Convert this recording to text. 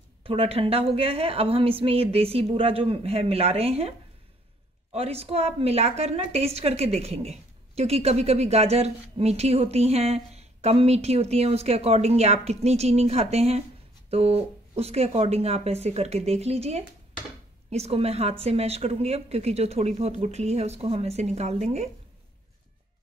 थोड़ा ठंडा हो गया है। अब हम इसमें ये देसी बूरा जो है मिला रहे हैं और इसको आप मिलाकर ना टेस्ट करके देखेंगे, क्योंकि कभी-कभी गाजर मीठी होती हैं, कम मीठी होती हैं, उसके अकॉर्डिंग आप कितनी चीनी खाते हैं तो उसके अकॉर्डिंग आप ऐसे करके देख लीजिए। इसको मैं हाथ से मैश करूंगी अब, क्योंकि जो थोड़ी बहुत गुठली है उसको हम ऐसे निकाल देंगे।